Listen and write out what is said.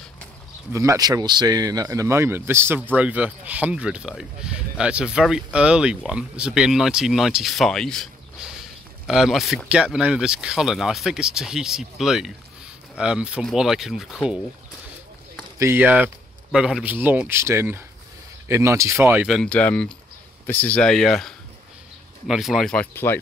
The Metro we'll see in a moment. This is a Rover 100 though. It's a very early one. This would be in 1995. I forget the name of this colour now. I think it's Tahiti Blue, from what I can recall. The Rover 100 was launched in 95, and this is a 94-95 plate.